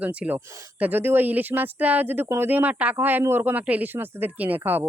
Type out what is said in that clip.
ছিল। তা যদি ওই ইলিশ মাছটা যদি কোনো দিন আমার টাকা হয়, আমি ওরকম একটা ইলিশ মাছ তোদের কিনে খাওয়াবো।